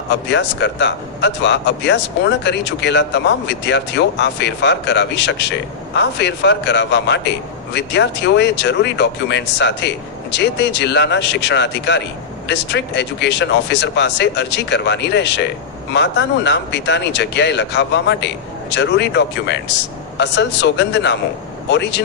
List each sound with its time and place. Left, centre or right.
0.1 s speech: left